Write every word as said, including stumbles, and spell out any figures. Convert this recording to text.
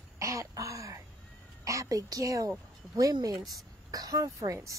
At our Abigail Women's Conference.